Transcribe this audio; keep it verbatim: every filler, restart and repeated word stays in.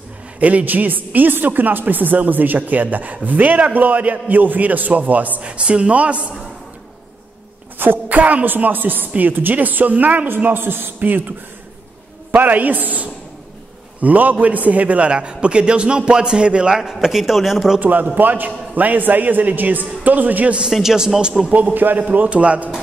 Ele diz, isso é o que nós precisamos desde a queda, ver a glória e ouvir a sua voz. Se nós focarmos o nosso espírito, direcionarmos o nosso espírito para isso, logo ele se revelará, porque Deus não pode se revelar para quem está olhando para o outro lado, pode? Lá em Isaías ele diz, todos os dias estendi as mãos para um povo que olha para o outro lado.